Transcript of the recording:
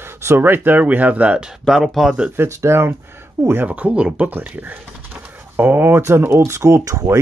So right there we have that Battlepod that fits down. Ooh, we have a cool little booklet here. Oh, it's an old school toy